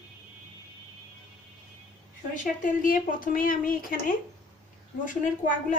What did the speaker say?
সরিষার তেল দিয়ে প্রথমেই আমি এখানে রসুনের কোয়াগুলো